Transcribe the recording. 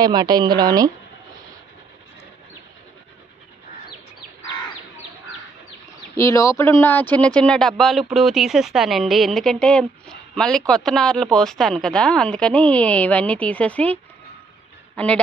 అన్నమాట ఇందులోని. ఈ లోపలున్న చిన్న చిన్న డబ్బాలు ఇప్పుడు తీసేస్తానండి, ఎందుకంటే మళ్ళీ కొత్త నార్లు పోస్తాను కదా, అందుకని ఇవన్నీ తీసేసి అన్ని.